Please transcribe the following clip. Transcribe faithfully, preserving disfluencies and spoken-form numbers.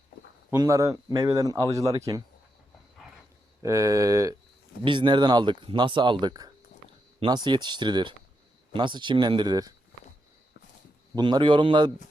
Bunların meyvelerin alıcıları kim? Ee, biz nereden aldık? Nasıl aldık? Nasıl yetiştirilir? Nasıl çimlendirilir? Bunları yorumla.